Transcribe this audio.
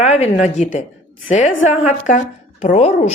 Правильно, діти, це загадка про.